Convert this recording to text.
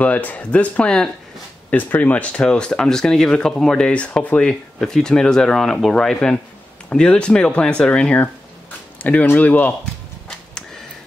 But this plant is pretty much toast. I'm just going to give it a couple more days. Hopefully the few tomatoes that are on it will ripen. The other tomato plants that are in here are doing really well.